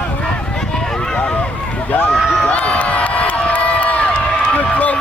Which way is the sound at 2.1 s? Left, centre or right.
Centre.